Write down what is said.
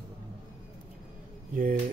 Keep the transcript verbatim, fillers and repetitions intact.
ये।